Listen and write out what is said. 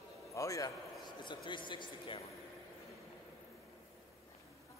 Oh yeah, it's a 360 camera.